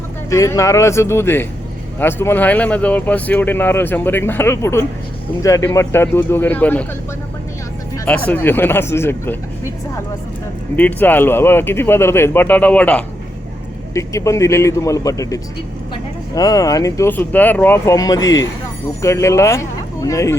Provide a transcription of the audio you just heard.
ते नारळाचं दूध आहे. आज तुम्हाला सांगितलं ना, जवळपास एवढे नारळ, 101 नारळ फोडून तुमच्यासाठी मठ्ठा, दूध वगैरे बनव. कल्पना पण नाही असं. असं जेवण असू शकतं. बीटचा हलवा सुद्धा. बीटचा हलवा. बघा किती पदार्थ आहेत. बटाटा वडा, टिक्की पण दिलेली तुम्हाला बटाट्याची. हां, आणि तो सुद्धा रॉ फॉर्ममध्ये आहे, उकडलेला नाही.